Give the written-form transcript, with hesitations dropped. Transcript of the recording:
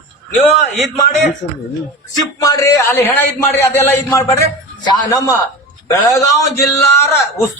ನೀವು ಇದ್ ಮಾಡಿ ಶಿಫ್ಟ್ ಮಾಡ್ರಿ, ಅಲ್ಲಿ ಹೆಣ ಇದ್ ಮಾಡ್ರಿ, ಅದೆಲ್ಲ ಇದ್ ಮಾಡ್ಬೇಡ್ರಿ. ನಮ್ಮ ಬೆಳಗಾವ್ ಜಿಲ್ಲಾರ.